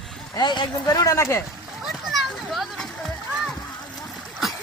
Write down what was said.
এই একজন করে উঠে নাকি?